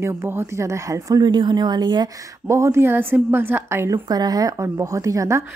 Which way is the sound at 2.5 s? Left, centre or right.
Right.